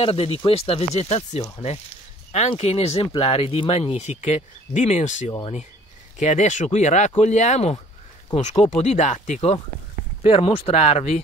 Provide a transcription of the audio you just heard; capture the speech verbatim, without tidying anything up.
Verde di questa vegetazione anche in esemplari di magnifiche dimensioni, che adesso qui raccogliamo con scopo didattico per mostrarvi.